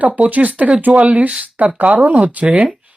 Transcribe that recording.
25 থেকে 44? তার কারণ হচ্ছে